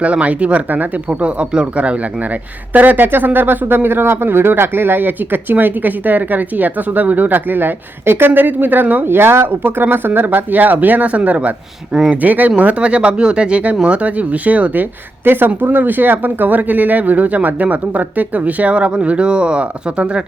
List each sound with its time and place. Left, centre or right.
0.0 s speech: right
2.7 s speech: right
15.2 s speech: right; by 20.2 s centre